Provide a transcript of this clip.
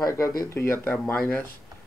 कर दे तो ये आता है माइनस।